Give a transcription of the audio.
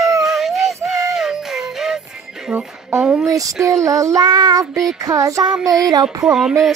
You're only still alive because I made a promise.